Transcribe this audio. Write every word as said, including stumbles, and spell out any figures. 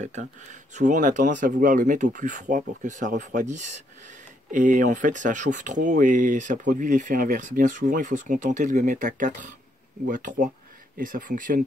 Hein. Souvent on a tendance à vouloir le mettre au plus froid pour que ça refroidisse. Et en fait ça chauffe trop et ça produit l'effet inverse. Bien souvent il faut se contenter de le mettre à quatre ou à trois et ça fonctionne.